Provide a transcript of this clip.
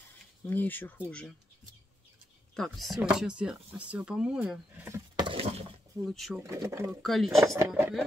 Мне еще хуже. Так, все, сейчас я все помою. Лучок, вот такое количество.